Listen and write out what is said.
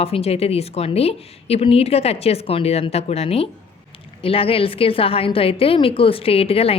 Half inch అయితే తీసుకోండి. ఇప్పుడు నీట్గా కట్ చేసుకోండి ఇదంతా కూడాని. ఇలాగ ఎల్ స్కేల్ సహాయంతో అయితే మీకు స్ట్రేట్గా లైన్.